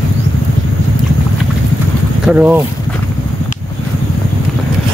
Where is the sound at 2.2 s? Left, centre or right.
Centre.